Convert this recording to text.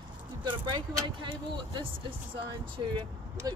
You've got a breakaway cable. This is designed to loop